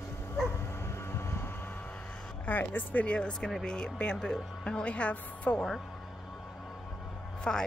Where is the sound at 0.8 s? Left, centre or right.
Left.